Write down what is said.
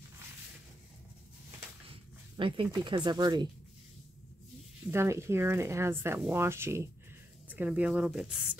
I think because I've already done it here and it has that washi, it's going to be a little bit